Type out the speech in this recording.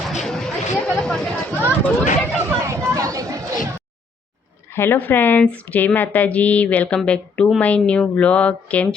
Hello friends, જય માતાજી. Welcome back to my new vlog. કેમ?